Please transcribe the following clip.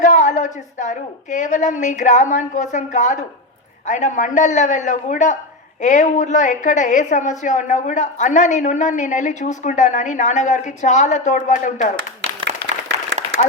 ఆలోచిస్తారు. కేవలం మీ గ్రామాని కోసం కాదు, ఆయన మండల్ లెవెల్లో కూడా ఏ ఊర్లో ఎక్కడ ఏ సమస్య ఉన్నా కూడా అన్న నేనున్నాను, నేను వెళ్ళి చూసుకుంటానని నాన్నగారికి చాలా తోడ్పాటు ఉంటారు.